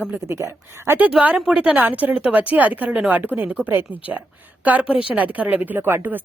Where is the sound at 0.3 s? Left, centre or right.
Right.